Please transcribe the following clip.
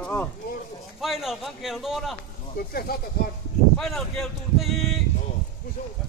Final kan khel dawn a. Final khel tur te hi.